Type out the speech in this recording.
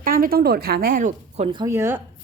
ต้าไม่ต้องโดดขาแม่ลูกขนเขาเยอะ